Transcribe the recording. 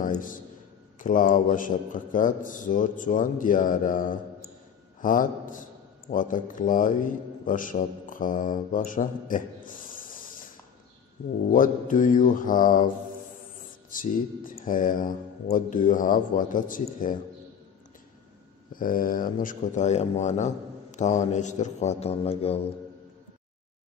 Nice. کڵاوە بە شەپقەکەت زۆر جوان دیارە. Hat واتە کڵاوی بە شەپقە. باشە ئێ. What do you have؟ چیت هەیە؟ What do you have واتە چیت هەیە؟ ئەمەش کۆتایی ئەمانە. تاوانێکی تر خواتان لەگەڵ.